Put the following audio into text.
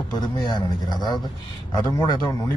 பெருமையா நினைக்கிறேன். அதாவது அதுவும் கூட ஏதோ நுனி.